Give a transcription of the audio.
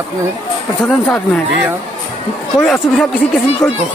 प्रशासन साथ में है। जी हाँ। कोई असुविधा किसी किस्म की कोई?